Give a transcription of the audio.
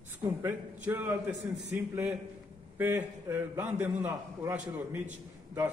Scumpe, celelalte sunt simple, la îndemâna orașelor mici, dar